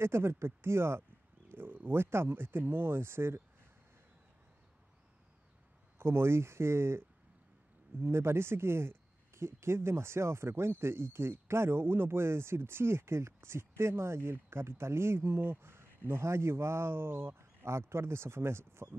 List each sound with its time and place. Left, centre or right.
0.0 s speech: right
5.9 s speech: right